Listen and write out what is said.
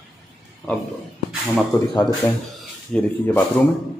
अब हम आपको दिखा देते हैं। ये देखिए, ये बाथरूम है।